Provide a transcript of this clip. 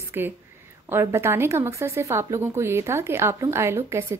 इसके। और बताने का मकसद सिर्फ आप लोगों को ये था कि आप लोग I look कैसे।